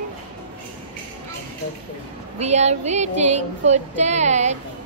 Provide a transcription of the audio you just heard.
We are waiting for Dad.